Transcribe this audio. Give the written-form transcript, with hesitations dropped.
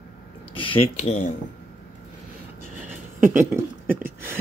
Chicken.